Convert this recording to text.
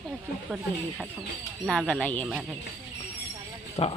চুপ করে গেলি না জানাই আমারে। তা।